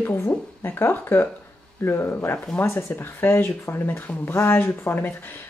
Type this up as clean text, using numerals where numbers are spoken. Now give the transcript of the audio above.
Pour vous, d'accord, que voilà, pour moi ça c'est parfait, je vais pouvoir le mettre à mon bras, je vais pouvoir le mettre.